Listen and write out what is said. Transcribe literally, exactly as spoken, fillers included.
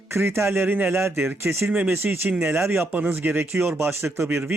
Kriterleri nelerdir, kesilmemesi için neler yapmanız gerekiyor başlıklı bir